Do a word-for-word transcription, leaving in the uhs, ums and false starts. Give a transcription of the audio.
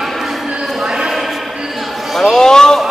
바로.